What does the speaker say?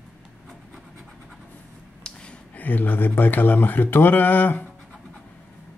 Έλα, δεν πάει καλά μέχρι τώρα.